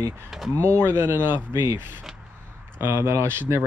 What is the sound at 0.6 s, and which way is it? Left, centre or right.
Speech, right.